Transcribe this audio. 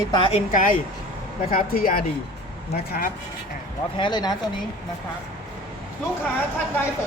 ตาเอ็นไกนะครับ TRD นะครับ ล้อแท้เลยนะตัวนี้นะครับ ลูกค้าท่านใดสน